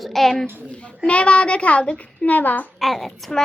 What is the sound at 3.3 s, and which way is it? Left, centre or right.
Speech, centre.